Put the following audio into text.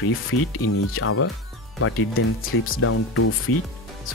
3 feet in each hour, but it then slips down 2 feet. So